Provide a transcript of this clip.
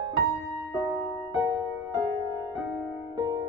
(no speech)